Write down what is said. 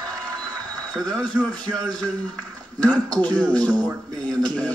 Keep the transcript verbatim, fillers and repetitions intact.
Per coloro che